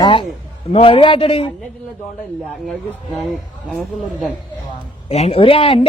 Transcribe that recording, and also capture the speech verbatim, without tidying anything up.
ഒരു കാട്ടടി. അന്നിട്ടുള്ള തോണ്ടല്ല, നിങ്ങൾക്ക് ഞങ്ങൾക്കുള്ളൊരു ഇതാണ്. ഒരു എന്റെ.